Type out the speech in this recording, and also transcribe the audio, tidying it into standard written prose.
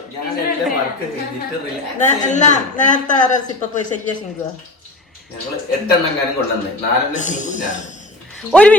ഞാൻ എന്റെ വർക്ക് കഴിഞ്ഞിട്ട് റിലാക്സ്. അല്ല, നേരത്തെ ആരാ സിപ്പപ്പ് ശരിയാ സിങ്കുവാ? ഞങ്ങള് എട്ടെണ്ണം കാര്യം കൊണ്ടുവന്നേ, നാലെണ്ണം സിംഗിൾ ഞാൻ. ഒരു.